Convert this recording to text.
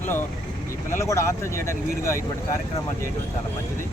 ఈ పిల్లలు కూడా ఆన్సర్ చేయడానికి వీలుగా ఇటువంటి కార్యక్రమాలు చేయడం చాలా మంచిది.